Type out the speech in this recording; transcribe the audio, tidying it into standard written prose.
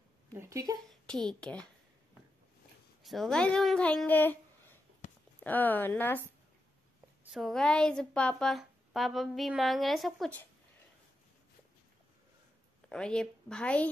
ठीक है, ठीक है। सो गाइस हम खाएंगे ना। सो गाइस पापा भी मांग रहे हैं सब कुछ। और ये भाई।